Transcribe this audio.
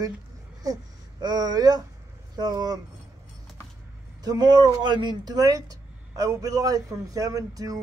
Yeah. So, tomorrow, I mean tonight, I will be live from 7 to